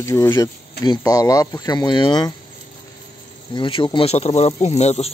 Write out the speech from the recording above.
De hoje é limpar lá, porque amanhã a gente vai começar a trabalhar por metas.